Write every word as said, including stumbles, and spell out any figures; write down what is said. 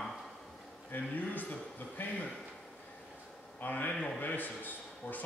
And use the, the payment on an annual basis or